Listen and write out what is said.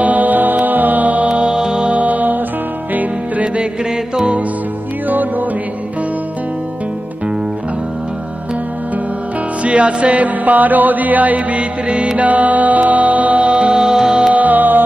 Entre decretos y honores se hacen parodia y vitrina.